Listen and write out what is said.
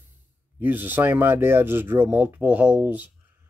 Use the same idea, I just drill multiple holes.